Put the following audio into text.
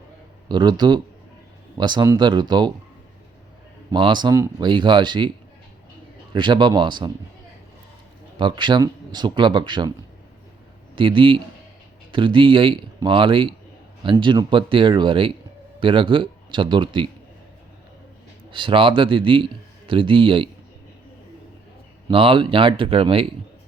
ருது வசந்த ருதௌ. மாசம் வைகாசி ரிஷப மாசம். பக்ஷம் சுக்லபக்ஷம். திதி திருதியை மாலை 5:37 வரை, பிறகு சதுர்த்தி. ஸ்ராத திதி திருதியை. நாள் ஞாயிற்றுக்கிழமை.